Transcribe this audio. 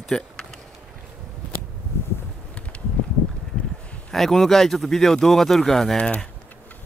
て。はい、この回ちょっとビデオ動画撮るからね。